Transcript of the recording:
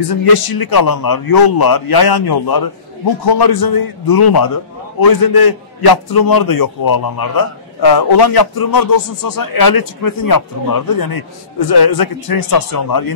Bizim yeşillik alanlar, yollar, yayan yollar, bu konular üzerinde durulmadı. O yüzden de yaptırımlar da yok o alanlarda. Olan yaptırımlar da olsun sonra eyalet hükümetinin yaptırımlarıdır. Yani özellikle tren istasyonlar, yeni